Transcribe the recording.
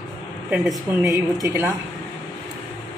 2 spoon நெய் ஊற்றிக்கலாம்.